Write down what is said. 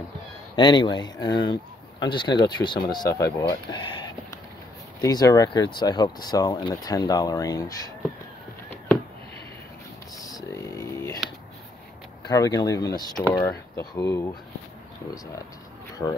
Anyway, I'm just going to go through some of the stuff I bought. These are records I hope to sell in the $10 range. Let's see. Probably going to leave them in the store. The Who. Who was that? Per.